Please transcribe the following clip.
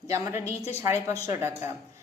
জামাটা নিয়েছে 550 টাকা।